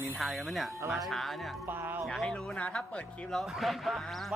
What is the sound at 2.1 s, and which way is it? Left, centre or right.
Speech, centre.